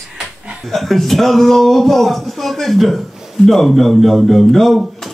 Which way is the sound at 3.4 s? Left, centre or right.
Centre.